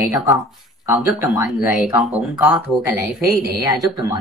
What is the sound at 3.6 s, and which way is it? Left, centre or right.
Speech, centre.